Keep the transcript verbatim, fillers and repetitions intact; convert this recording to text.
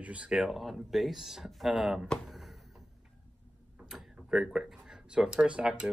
Major scale on bass. Um, very quick. So our first octave.